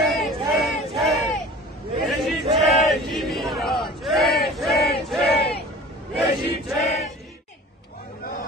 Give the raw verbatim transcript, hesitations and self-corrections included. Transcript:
Regime change in Iran. Change, change, change. Regime change.